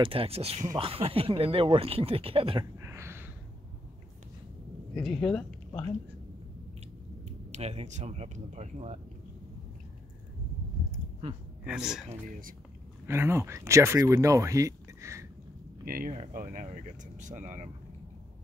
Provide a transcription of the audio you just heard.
Attacks us from behind, and they're working together. Did you hear that behind us? I think someone up in the parking lot. I wonder what kind he is. I don't know. Jeffrey would know. Yeah, you are. Oh, now we got some sun on him.